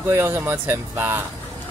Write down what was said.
龟有什么惩罚？